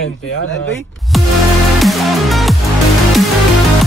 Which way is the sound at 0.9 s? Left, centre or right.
Centre.